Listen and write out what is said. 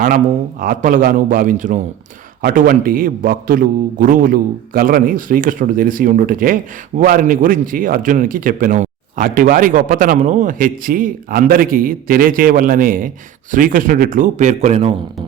ప్రాణము ఆత్మలుగాను భావించును. అటువంటి భక్తులు గురువులు గలరని శ్రీకృష్ణుడు తెలిసి ఉండుటచే వారిని గురించి అర్జునునికి చెప్పెను. అట్టివారి గొప్పతనమును హెచ్చి అందరికీ తెలియచేయవలననే శ్రీకృష్ణుడిట్లు పేర్కొనెను.